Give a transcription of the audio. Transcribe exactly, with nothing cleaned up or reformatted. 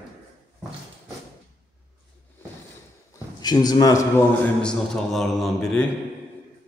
İkinci mərtəbə olan evimizin otaqlarından biri.